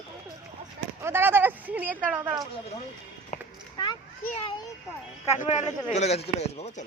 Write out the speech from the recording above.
ও দাঁড়াও দাঁড়াও, দাঁড়াও দাঁড়াও, কাঠবেড়ালে চলে গেছে, চলে গেছে বাবা, চলো।